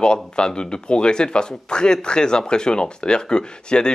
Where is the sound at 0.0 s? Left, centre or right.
Left.